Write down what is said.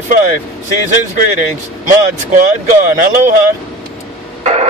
5. Season's greetings. Mod Squad gone. Aloha.